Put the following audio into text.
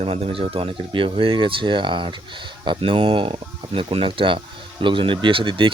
মাধ্যমে যেহেতু অনেকের বিয়ে হয়ে গেছে, আর আপনিও আপনার কোনো একটা লোকজনের বিয়ে শাদী দেখে।